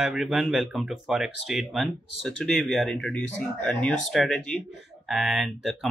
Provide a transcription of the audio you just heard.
Everyone, welcome to Forex Trade One. So today we are introducing a new strategy and the